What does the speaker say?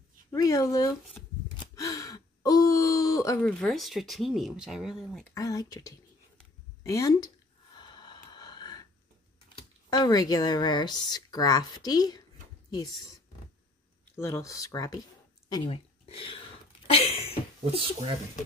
Riolu. Ooh, a reverse Dratini, which I really like. I like Dratini. And a regular rare Scrafty. He's a little scrappy. Anyway. What's scrappy?